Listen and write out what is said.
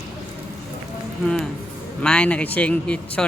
Mai na ka cheng hi chon.